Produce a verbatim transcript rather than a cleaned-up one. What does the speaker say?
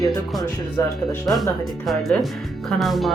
Videoda konuşuruz arkadaşlar. Daha detaylı kanalıma.